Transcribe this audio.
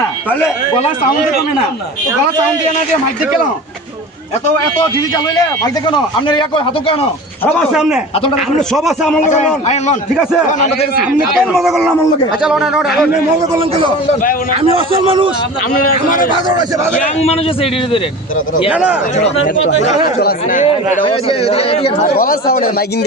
তাহলে গলার সাউন্ড দিয়ে কমে না, তো গলার সাউন্ড দিয়ে না দিয়ে মাইক দিয়ে কেন? এত এত ডিজিটাল হইলে মাইক দিয়ে কেন? আপনার ইয়া কই হাত কেন? সব আছে আপনি, আপনি সব আছে আমার লগে লন। আইন লন। ঠিক আছে, আপনি কেন মজা করলেন আমার লগে? আচ্ছা loan loan. আপনি মজা করলেন কেন? আমি আসল মানুষ, আমার বাজার আছে বাজারে। ইয়াং মানুষ আছে এটির ধরে। না না। গলার সাউন্ডের মাইকিং।